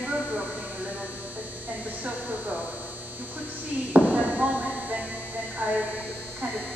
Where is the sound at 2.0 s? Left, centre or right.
Right.